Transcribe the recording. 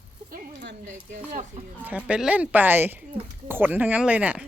ทันเลยแก้ว ค่ะเป็นเล่นไป ขนทั้งนั้นเลยเนี่ย